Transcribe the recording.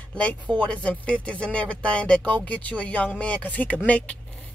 late 40s and 50s and everything, that go get you a young man because he could make you.